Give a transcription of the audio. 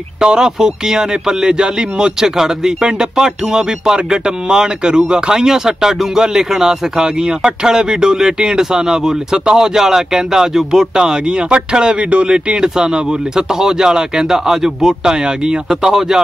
ٹوراں پھوکیاں نیں پلے جالی مچھ کھڑدی۔ پنڈ بھاٹھوآں وی پرگٹ مان کرو گا، کھائیاں سٹاں ڈونگھا لکھنا سکھا گئیاں۔ بھٹھل وی ڈولے ڈھینڈسا نہ بولے، ستوج آلا کہندا آجو ووٹاں آ گئیاں۔ بھٹھل وی ڈولے ڈھینڈسا نہ بولے، ستوج آلا کہندا آجو ووٹاں آ گئیاں۔ ستوج۔